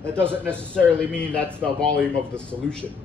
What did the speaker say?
That doesn't necessarily mean that's the volume of the solution.